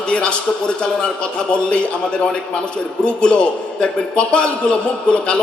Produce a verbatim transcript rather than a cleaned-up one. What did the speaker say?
দিয়ে রাষ্ট্র পরিচালনার কথা বললেই আমাদের অনেক মানুষের ভ্রুগুলো দেখবেন, কপালগুলো, মুখগুলো কালো।